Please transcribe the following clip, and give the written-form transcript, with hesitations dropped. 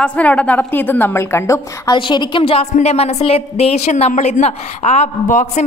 Jasmine അവിടെ നടത്തിയതും നമ്മൾ കണ്ടു. അത് ശരിക്കും ജാസ്മിന്റെ മനസ്സിലെ ദേഷ്യം നമ്മൾ ഇന്ന് ആ ബോക്സിംഗ്